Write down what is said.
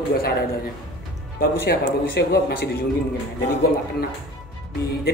Gue seadanya. Bagusnya apa? Bagusnya gue masih dilindungi mungkin ya. Jadi gue nggak kena di. Jadi.